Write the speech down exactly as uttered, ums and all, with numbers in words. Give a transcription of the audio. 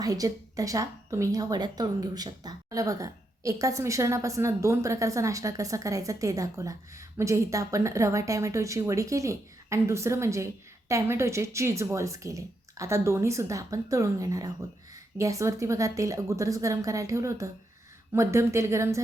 पाहिजे तशा तुम्ही ह्या वड्या तळून घेऊ शकता. मला बघा, एकाच मिश्रणापासून दोन प्रकारचा नाश्ता कसा करायचा ते दाखवला. म्हणजे इथं आपण रवा टॅमॅटोची वडी केली आणि दुसरं म्हणजे टॅमॅटोचे चीज बॉल्स केले. आता दोन्हीसुद्धा आपण तळून घेणार आहोत. गॅसवरती बघा तेल अगोदरच गरम करायला ठेवलं होतं. मध्यम तेल गरम झालं.